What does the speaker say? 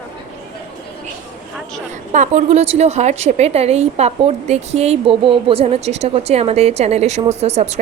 পাঁপড়গুলো ছিল হার্ট শেপের, আর এই পাঁপড় দেখিয়েই বোবো বোঝানোর চেষ্টা করছে আমাদের চ্যানেলের সমস্ত।